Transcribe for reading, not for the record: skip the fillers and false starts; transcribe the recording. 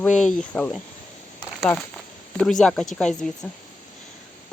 Виїхали. Так, друзяка, тікай звідси.